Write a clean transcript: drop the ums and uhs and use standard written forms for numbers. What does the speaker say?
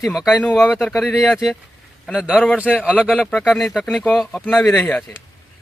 મકાઈનું વાવેતર કરી રહ્યા છે અને દર વર્ષે અલગ અલગ પ્રકારની તકનીકો અપનાવી રહ્યા છે.